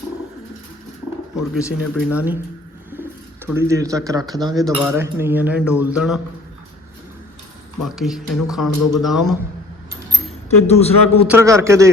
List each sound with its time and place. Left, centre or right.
1.6 s speech: centre
7.9 s speech: centre
10.8 s a man's voice: centre
11.3 s speech: centre